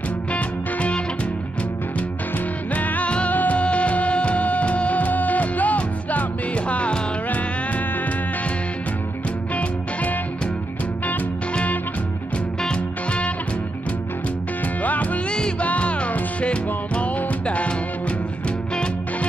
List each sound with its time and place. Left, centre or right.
0.3 s music: left
2.7 s music: left
3.1 s music: left
11.1 s music: left
14.8 s music: left